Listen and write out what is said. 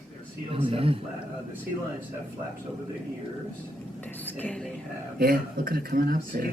Seals have the sea lions have flaps over their ears. They're And they have Yeah, look at it coming up there.